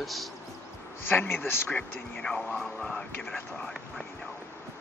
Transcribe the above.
Send me the script and, you know, I'll give it a thought. Let me know.